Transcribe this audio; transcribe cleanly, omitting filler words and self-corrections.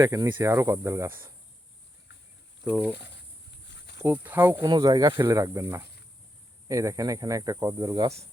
দেখেন নিচে আরও কদবেল গাছ। তো কোথাও কোনো জায়গা ফেলে রাখবেন না। এই দেখেন এখানে একটা কদবেল গাছ।